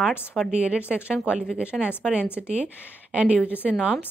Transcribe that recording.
Arts for D.El.Ed section qualification as per NCTE and UGC norms.